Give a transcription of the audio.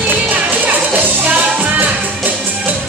ลีลาที่แบบสุดยอดมาก